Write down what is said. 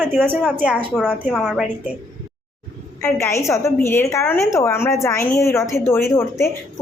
প্রতি বছর ভাবছি আসবো রথে মামার বাড়িতে। আর গাইস, অত ভিড়ের কারণে তো আমরা যাইনি ওই রথের দড়ি ধরতে।